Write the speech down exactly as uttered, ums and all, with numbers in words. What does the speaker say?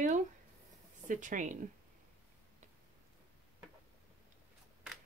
Citrine.